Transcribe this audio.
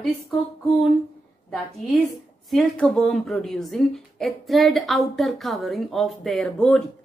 What is cocoon? That is silkworm producing a thread outer covering of their body.